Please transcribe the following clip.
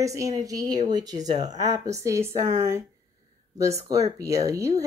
Energy here, which is your opposite sign. But Scorpio, you